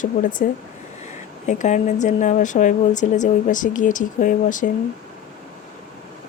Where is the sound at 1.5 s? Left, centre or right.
Left.